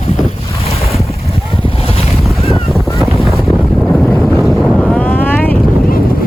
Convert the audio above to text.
Ay.